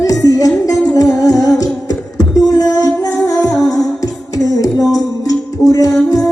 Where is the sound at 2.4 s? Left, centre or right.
Left.